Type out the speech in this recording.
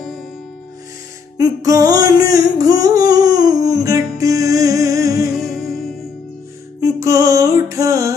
कौन घूंघट को उठाए।